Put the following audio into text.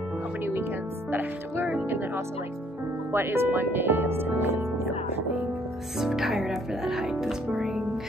How many weekends that I have to work, and then also like what is one day of studying, you know. So tired after that hike this morning.